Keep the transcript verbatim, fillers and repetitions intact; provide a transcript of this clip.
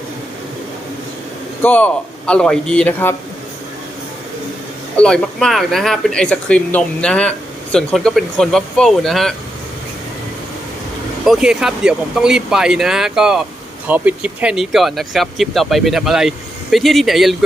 ก็อร่อยดีนะครับ อร่อยมากๆนะฮะ เป็นไอศครีมนมนะฮะ ส่วนคนก็เป็นคนวัฟเฟิลนะฮะ โอเคครับ เดี๋ยวผมต้องรีบไปนะฮะ ก็ขอปิดคลิปแค่นี้ก่อนนะครับ คลิปต่อไปไปทำอะไร ไปเที่ยวที่ไหนอย่าลืมกด